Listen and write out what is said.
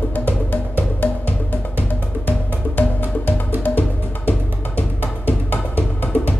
(no speech)